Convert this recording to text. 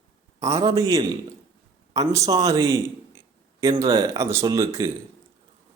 அரபியில் அன்சாரி என்ற அந்த சொல்லுக்கு